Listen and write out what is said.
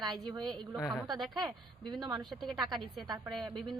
IG হয়ে এগুলো ক্ষমতা দেখায় বিভিন্ন মানুষের থেকে টাকা দিচ্ছে, তারপরে বিভিন্ন।